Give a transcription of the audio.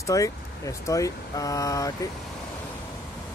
Estoy aquí.